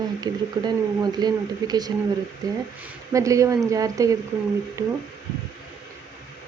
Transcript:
ಹಾಕಿದರೂ ಕೂಡ ನಿಮ್ಗೆ ಮೊದಲೇ ನೋಟಿಫಿಕೇಷನ್ ಬರುತ್ತೆ. ಮೊದಲಿಗೆ ಒಂದು ಜಾರ್ ತೆಗೆದುಕೊಂಡ್ಬಿಟ್ಟು.